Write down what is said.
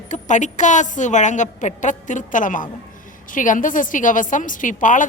Padikkasu வழங்கப்பெற்ற திருத்தலமாகும். Sri Kandasashti Kavasam Sri Bala.